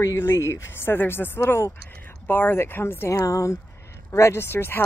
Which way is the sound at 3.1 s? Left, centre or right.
Left.